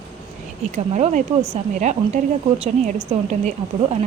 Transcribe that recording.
ఇక మరోవైపు సమీర ఒంటరిగా కూర్చొని ఏడుస్తూ ఉంటుంది. అప్పుడు.